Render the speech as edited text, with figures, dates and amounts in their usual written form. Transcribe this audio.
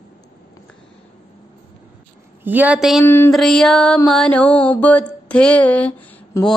यतेन्द्रियमनोबुद्धिर्।